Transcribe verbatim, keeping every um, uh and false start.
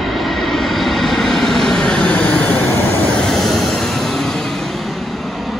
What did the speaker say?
(no speech)